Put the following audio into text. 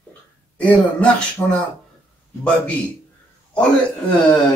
ای را نقش کنه به B. حالا.